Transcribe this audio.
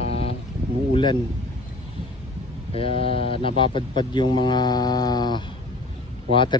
Umuulan. Kaya napapadpad yung mga water.